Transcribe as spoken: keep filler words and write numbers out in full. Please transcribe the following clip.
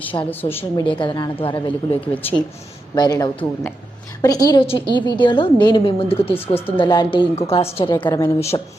విషయాలు social media కథనాల ద్వారా వెలుగులోకి వచ్చి వైరల్ అవుతూ ఉన్నాయి. మరి ఈ రోజు ఈ వీడియోలో నేను మీ ముందుకు తీసుకొస్తుంది ఎలా అంటే ఇంకొక ఆశ్చర్యకరమైన విషయం.